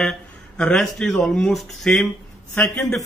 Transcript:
Rest is almost same. Second.